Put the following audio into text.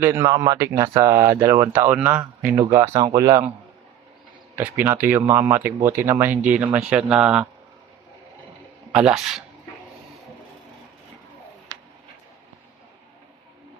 Mga kamatik, nasa 2 taon na, hinugasan ko lang. Tapos pinatuyo mga kamatik, buti naman hindi naman siya na alas.